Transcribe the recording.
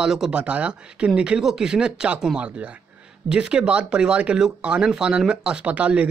वालों को बताया कि निखिल को किसी ने चाकू मार दिया है, जिसके बाद परिवार के लोग आनन फानन में अस्पताल ले गए।